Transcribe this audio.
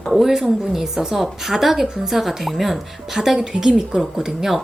오일 성분이 있어서 바닥에 분사가 되면 바닥이 되게 미끄럽거든요.